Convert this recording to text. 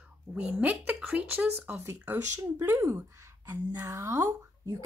We met the creatures of the ocean blue, and now you